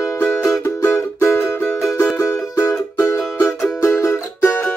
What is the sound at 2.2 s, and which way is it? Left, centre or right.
Music, left.